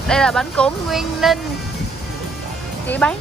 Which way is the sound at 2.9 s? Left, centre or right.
Centre.